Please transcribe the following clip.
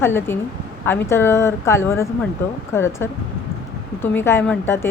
खाल्लं तिने. आम्ही तर कालवणच म्हणतो खरं तर. तुम्ही काय म्हणता ते.